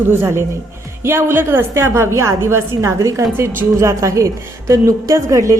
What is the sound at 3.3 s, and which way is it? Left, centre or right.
A woman's voice, right.